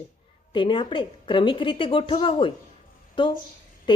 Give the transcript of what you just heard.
તેને આપણે ક્રમિક રીતે ગોઠવવા હોય તો.